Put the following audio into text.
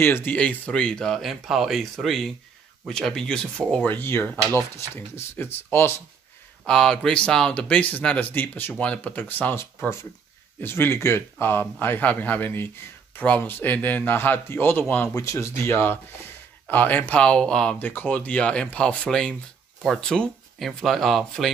Here's the A3, the Mpow A3, which I've been using for over a year. I love this thing. It's awesome. Great sound. The bass is not as deep as you want it, but the sound is perfect. It's really good. I haven't had any problems. And then I had the other one, which is the Mpow. They call the Mpow Flame Part 2. Flame.